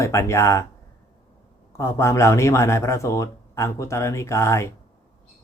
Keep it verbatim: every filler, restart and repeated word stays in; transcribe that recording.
ปัญญา ข้อความเหล่านี้มาในพระสูตรอังคุตตรนิกาย